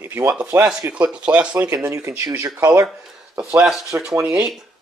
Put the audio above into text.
If you want the flask, you click the flask link and then you can choose your color. The flasks are 28.